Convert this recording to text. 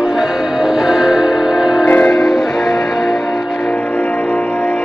(no speech)